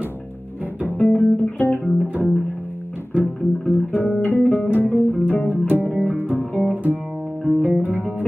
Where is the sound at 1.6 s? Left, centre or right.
Left.